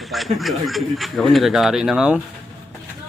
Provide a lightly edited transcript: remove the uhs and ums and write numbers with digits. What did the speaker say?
Ako nilagari na nga oh.